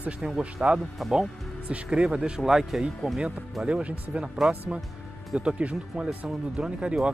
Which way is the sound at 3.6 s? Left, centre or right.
Right.